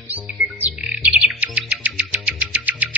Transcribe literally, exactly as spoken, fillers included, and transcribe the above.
(no speech)